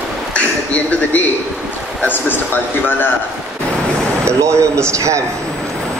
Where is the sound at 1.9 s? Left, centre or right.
Left.